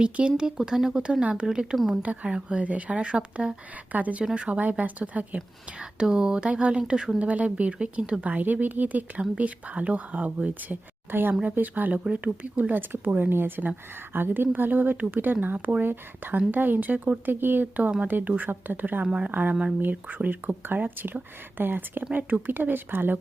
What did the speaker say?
উইকেন্ডে কোথাও না কোথাও না বেরোলে একটু মনটা খারাপ হয়ে যায়। সারা সপ্তাহ কাজের জন্য সবাই ব্যস্ত থাকে, তো তাই ভাবলাম একটু সন্ধ্যাবেলায় বেরোই। কিন্তু বাইরে বেরিয়ে দেখলাম বেশ ভালো হাওয়া বইছে, তাই আমরা বেশ ভালো করে টুপিগুলো আজকে পরে নিয়েছিলাম। আগের দিন ভালোভাবে টুপিটা না পরে ঠান্ডা এনজয় করতে গিয়ে তো আমাদের 2 সপ্তাহ ধরে আমার আর আমার মেয়ের শরীর খুব খারাপ ছিল, তাই আজকে আমরা টুপিটা বেশ ভালো।